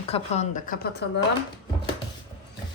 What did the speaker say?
Kapağını da kapatalım.